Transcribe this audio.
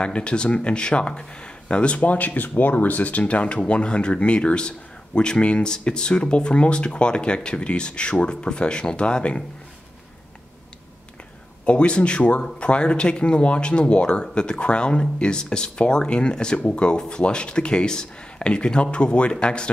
Magnetism and shock. Now this watch is water resistant down to 100 meters, which means it's suitable for most aquatic activities short of professional diving. Always ensure, prior to taking the watch in the water, that the crown is as far in as it will go flush to the case, and you can help to avoid accidental